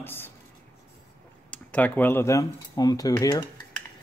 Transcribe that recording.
Tack welded them onto here.